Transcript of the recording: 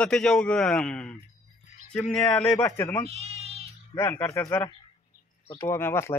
त्याच्यावर चिमण्या लय बसतात, मग गाण करतात जरा. तर तो बसला.